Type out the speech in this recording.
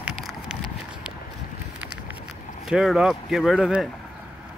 Tear it up, get rid of it.